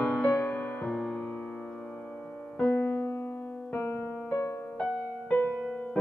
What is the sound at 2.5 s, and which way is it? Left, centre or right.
Music, left.